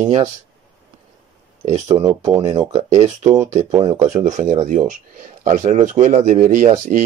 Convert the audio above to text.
Niñas, esto te pone en ocasión de ofender a Dios. Al salir de la escuela deberías ir.